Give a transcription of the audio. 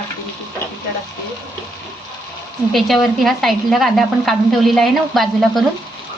त्याच्यावरती हा साईडला कांदा आपण काढून ठेवलेला आहे ना बाजूला करून.